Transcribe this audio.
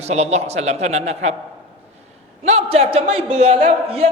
ศ็อลลัลลอฮุอะลัยฮิวะซัลลัมเท่านั้นนะครับ นอกจากจะไม่เบื่อแล้วยัง